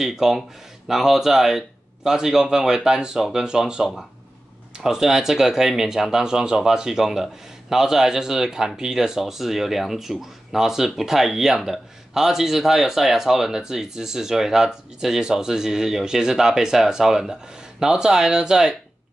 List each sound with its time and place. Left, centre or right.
0.0 s speech: centre